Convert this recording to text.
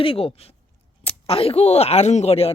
그리고 아이고 아른거려.